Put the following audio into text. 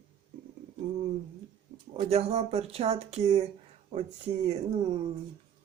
Одягла перчатки оці, ну,